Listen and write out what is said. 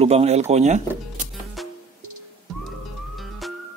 Lubang elko-nya.